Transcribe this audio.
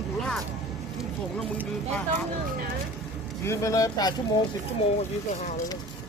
สุราษฎร์ขึ้นส่งแล้วมึงยืนไป ตรงหนึ่งนะ ยืนไปเลย8 ชั่วโมง10 ชั่วโมงยืนไปหาเลย